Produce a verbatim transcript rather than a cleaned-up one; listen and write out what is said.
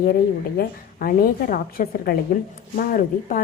பெயரையுடைய அநேக ராட்சசர்களையும் மாருதி.